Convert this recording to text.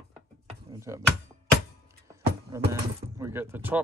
And then we get the top.